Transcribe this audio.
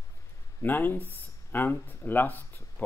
Ninth and last